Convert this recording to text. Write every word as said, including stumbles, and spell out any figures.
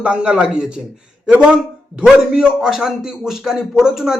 দাঙ্গা লাগিয়েছেন এবং ধর্মীয় অশান্তি উস্কানি প্ররোচনা।